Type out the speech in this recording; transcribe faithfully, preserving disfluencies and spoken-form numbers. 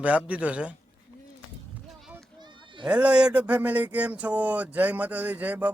ભાઈ આપી દીધો છે. Hello YouTube family, કેમ છો? જય માતાજી, જય બાબા.